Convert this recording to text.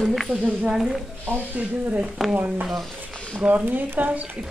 Съдържали още един ред колони на горния етаж и.